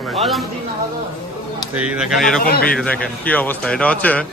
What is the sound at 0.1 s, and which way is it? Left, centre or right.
Speech, centre.